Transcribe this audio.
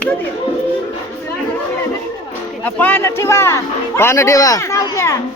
पानं ठेवा. पानं ठेवा. नाव घ्या.